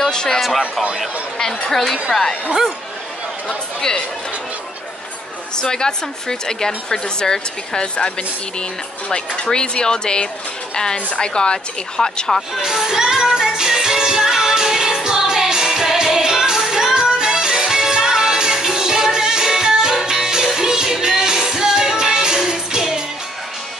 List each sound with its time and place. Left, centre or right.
0.0 s a sound: centre
1.7 s speech: centre
3.4 s speech: centre
5.6 s speech: centre
9.4 s speech: left
12.6 s music: centre